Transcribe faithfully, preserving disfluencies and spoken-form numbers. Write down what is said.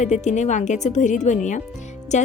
पद्धतीने वांग्याचं भरीत बनवूया. ज्या.